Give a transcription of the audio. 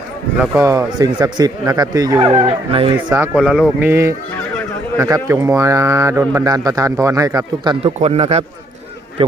แล้วก็สิ่งศักดิ์สิทธิ์นะครับที่อยู่ในสากลโลกนี้ นะครับ จงมาดลบันดาลประทานพรให้กับทุกท่านทุกคนนะครับ จง